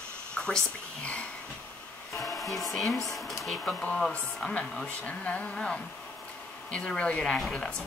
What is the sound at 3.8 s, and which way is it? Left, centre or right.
A woman's voice, centre.